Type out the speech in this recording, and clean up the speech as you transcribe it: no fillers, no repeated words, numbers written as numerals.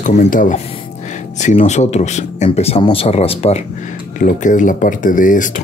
Comentaba, si nosotros empezamos a raspar lo que es la parte de esto.